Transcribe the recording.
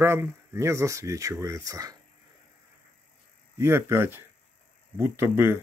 Экран не засвечивается. И опять, будто бы